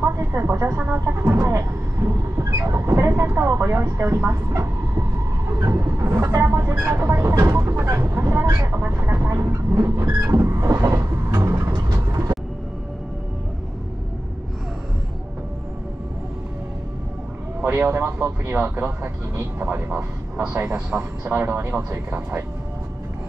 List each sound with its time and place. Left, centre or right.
0.3 s speech: right
3.3 s speech: right
5.5 s vehicle: right
6.5 s speech: right
7.1 s speech: right
11.7 s vehicle: right
17.6 s speech: right